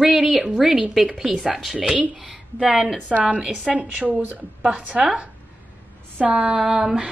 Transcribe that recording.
Really, really big piece actually. Then some Essentials butter, some